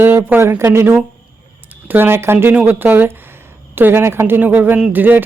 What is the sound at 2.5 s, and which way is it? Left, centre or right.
Speech, right.